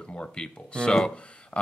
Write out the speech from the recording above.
More people. So.